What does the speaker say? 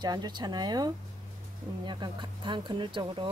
안 좋잖아요. 약간 반 그늘 쪽으로.